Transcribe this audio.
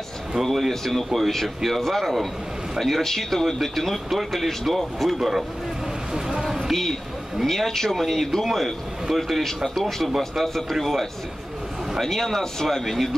Во главе с Януковичем и Азаровым, они рассчитывают дотянуть только лишь до выборов. И ни о чем они не думают, только лишь о том, чтобы остаться при власти. Они о нас с вами не думают.